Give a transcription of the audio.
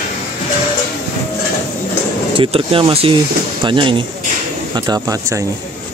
Di truknya masih banyak ini. Ada apa aja ini?